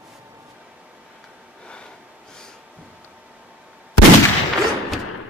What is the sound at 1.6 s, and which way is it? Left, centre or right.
Snort, centre.